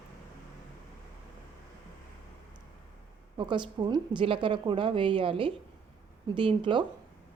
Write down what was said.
ఒక స్పూన్ జీలకర్ర కూడా వేయాలి. దీంట్లో.